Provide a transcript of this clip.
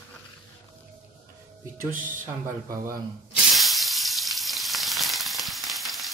Bicus sambal bawang.